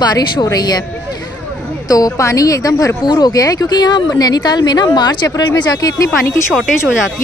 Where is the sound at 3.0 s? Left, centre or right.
Left.